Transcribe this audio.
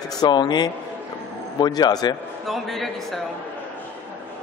특성이 뭔지 아세요? 너무 매력 있어요.